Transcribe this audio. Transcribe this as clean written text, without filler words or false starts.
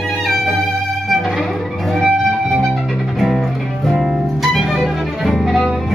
(no speech)